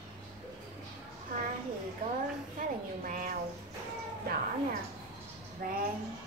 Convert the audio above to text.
Hoa thì có khá là nhiều màu, đỏ nè, vàng.